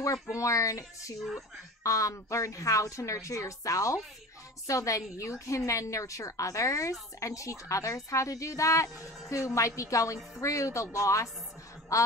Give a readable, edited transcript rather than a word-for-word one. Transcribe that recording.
Were born to learn how to nurture yourself, so then you can then nurture others and teach others how to do that who might be going through the loss.